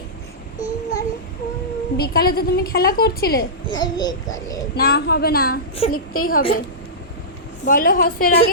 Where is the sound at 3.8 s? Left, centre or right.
Centre.